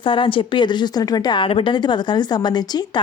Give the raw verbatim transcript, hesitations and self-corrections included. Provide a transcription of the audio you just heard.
అని చెప్పి ఎదురు చూస్తున్నటువంటి ఆడబిడ్డ నిధి పథకానికి సంబంధించి.